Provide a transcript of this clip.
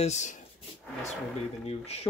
This will be the new short.